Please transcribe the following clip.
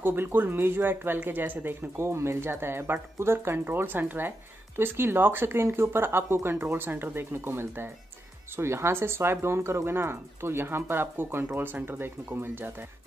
को बिल्कुल MIUI 12 के जैसे देखने को मिल जाता है, बट उधर कंट्रोल सेंटर है तो इसकी लॉक स्क्रीन के ऊपर आपको कंट्रोल सेंटर देखने को मिलता है। सो यहाँ से स्वाइप डाउन करोगे ना तो यहाँ पर आपको कंट्रोल सेंटर देखने को मिल जाता है।